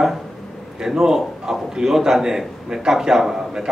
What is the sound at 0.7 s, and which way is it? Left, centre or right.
A man's voice, centre.